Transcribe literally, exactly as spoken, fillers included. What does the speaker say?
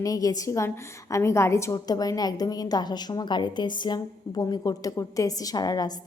গেছি, কারণ আমি গাড়ি চড়তে পারি না একদমই, কিন্তু আসার সময় গাড়িতে এসেছিলাম, বমি করতে করতে এসেছি সারা রাস্তা।